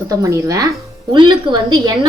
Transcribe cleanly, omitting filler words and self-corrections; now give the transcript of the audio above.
சுத்தம் பண்ணிடுவேன். உள்ளுக்கு வந்து எண்ணெய்.